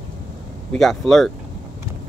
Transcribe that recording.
We got Flirt.